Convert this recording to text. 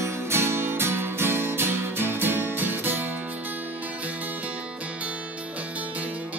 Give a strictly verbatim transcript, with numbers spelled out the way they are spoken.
(no speech)